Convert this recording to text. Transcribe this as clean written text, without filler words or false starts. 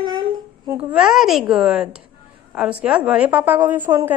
Very good. और उसके बाद बड़े पापा को भी फोन कर।